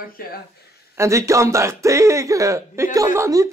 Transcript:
Ja. En die kan daar tegen. Ik kan dat niet.